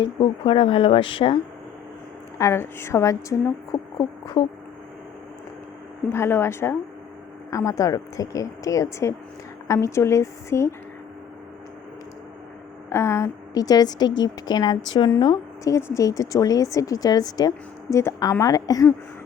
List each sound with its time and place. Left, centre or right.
0.0 s speech: left
2.4 s a woman's voice: centre
4.4 s speech: left
6.1 s a woman's voice: centre
12.9 s a woman's voice: centre